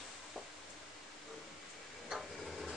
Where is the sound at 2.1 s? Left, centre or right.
Centre.